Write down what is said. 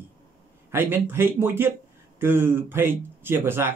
ហើយមាន page មួយទៀតគឺ page ជាភាសា។